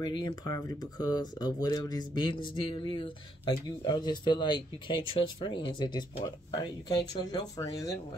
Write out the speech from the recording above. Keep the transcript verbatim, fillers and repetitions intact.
Already in poverty because of whatever this business deal is. Like you, I just feel like you can't trust friends at this point, right? You can't trust your friends anyway.